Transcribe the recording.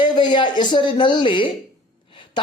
ಸೇವೆಯ ಹೆಸರಿನಲ್ಲಿ.